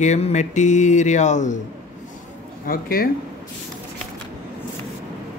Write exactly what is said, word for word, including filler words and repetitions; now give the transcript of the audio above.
Game material. Okay.